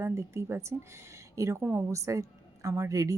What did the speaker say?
দেখতেই পাচ্ছেন এরকম অবস্থায় আমার রেডি।